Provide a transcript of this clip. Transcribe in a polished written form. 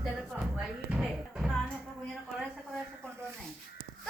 ചിലപ്പോ വൈകിട്ടേ സാധനമൊക്കെ ഇങ്ങനെ കുറേശ്ശെ കുറേശ്ശെ കൊണ്ടുവന്നേ.